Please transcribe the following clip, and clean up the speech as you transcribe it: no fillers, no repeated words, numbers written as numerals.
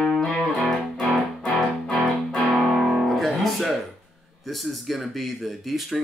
Okay, so this is going to be the D string.